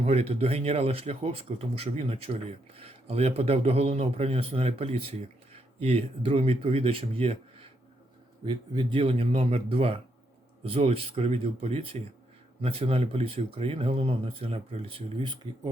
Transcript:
Говорити до генерала Шляховського, тому що він очолює. Але я подав до Головного управління національної поліції, і другим відповідачем є відділення номер 2 Золочівського відділу поліції Національної поліції України, Головного національної поліції Львівської.